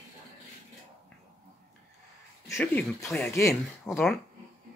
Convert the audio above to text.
Should even play a game. Hold on.